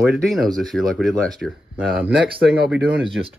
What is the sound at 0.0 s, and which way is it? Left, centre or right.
Speech, centre.